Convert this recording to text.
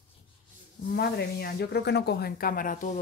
Madre mía, yo creo que no cojo en cámara todo.